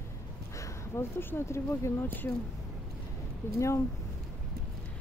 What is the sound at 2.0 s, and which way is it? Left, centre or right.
Speech, left.